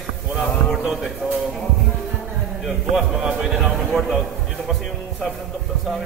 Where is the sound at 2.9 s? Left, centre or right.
Centre.